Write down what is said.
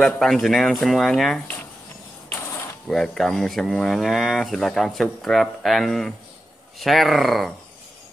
Buat panjenengan semuanya, buat kamu semuanya, silakan subscribe and share.